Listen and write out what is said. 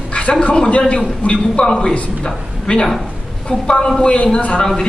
가장 큰 문제는 지금 우리 국방부에 있습니다. 왜냐? 국방부에 있는 사람들이.